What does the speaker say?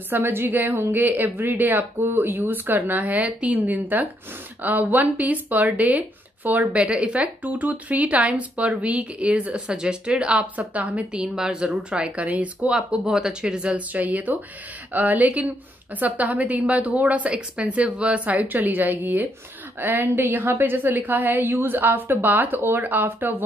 समझ ही गए होंगे, एवरी डे आपको यूज करना है 3 दिन तक। 1 piece per day for better effect, 2 to 3 times per week is suggested. आप सप्ताह में 3 बार जरूर ट्राई करें इसको, आपको बहुत अच्छे रिजल्ट्स चाहिए तो। लेकिन सप्ताह में 3 बार थोड़ा सा एक्सपेंसिव साइड चली जाएगी ये। एंड यहाँ पे जैसा लिखा है, use after bath और आफ्टर।